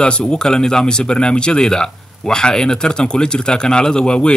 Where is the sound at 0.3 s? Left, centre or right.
Centre.